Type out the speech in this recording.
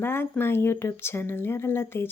Back my YouTube channel. ಯಾರೆಲ್ಲ ತೇಜ್.